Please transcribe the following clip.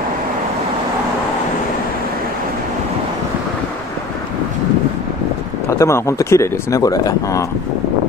建物ほんと綺麗ですね、これ。うん。